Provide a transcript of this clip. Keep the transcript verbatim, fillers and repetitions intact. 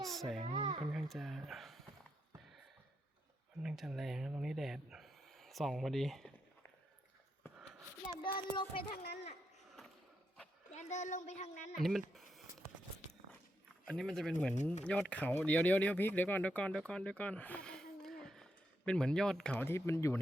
แสงค่อนข้างจะค่อนข้างจะแรงนะตรงนี้แดดส่องพอดี อย่าเดินลงไปทางนั้นน่ะ อย่าเดินลงไปทางนั้นน่ะ อันนี้มัน อันนี้มันจะเป็นเหมือนยอดเขาเดี๋ยวเดี๋ยวเดี๋ยวพีคเดี๋ยวก่อนเดี๋ยวก่อนเดี๋ยวก่อนเดี๋ยวก่อน อย่าไปทางนั้นน่ะ เป็นเหมือนยอดเขาที่มันอยู่